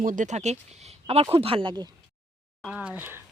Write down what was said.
মধ্যে থাকে, আমার খুব ভাল লাগে। আর।